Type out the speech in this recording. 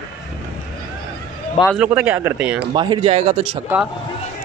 बाज़ लोग पता क्या करते हैं, बाहर जाएगा तो छक्का।